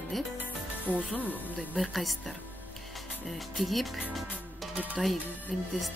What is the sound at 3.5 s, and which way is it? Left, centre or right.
Speech, centre.